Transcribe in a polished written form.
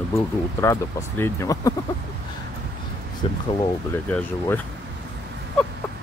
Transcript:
Был до утра, до последнего. Всем hello, блядь, я живой.